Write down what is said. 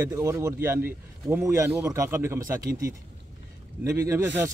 Warri yaani wamuu yaani wama harkaan qabne kan masaakiintiiti. Nabi.